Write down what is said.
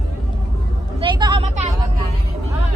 เจ๊ต้องเอามากางตรงนี้